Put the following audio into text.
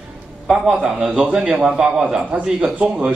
八卦掌呢，柔身连环八卦掌，它是一个综合。